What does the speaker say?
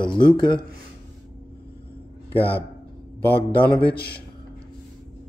Luka. Got Bogdanovich.